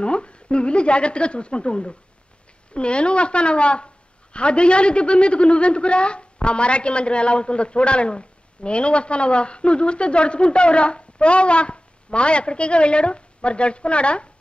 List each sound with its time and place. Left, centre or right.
0.0 s a woman's voice: left